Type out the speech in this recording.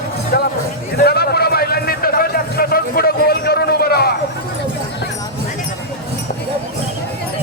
चला पुढे महिलांनी तसंच तसंच पुढे गोल करून उभं राहा.